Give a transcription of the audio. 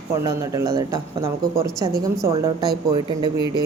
കൊണ്ടുവന്നിട്ടുള്ളത് കേട്ടോ. അപ്പോൾ നമുക്ക് കുറച്ചധികം സോൾഡ് ഔട്ടായി പോയിട്ടുണ്ട്. വീഡിയോ.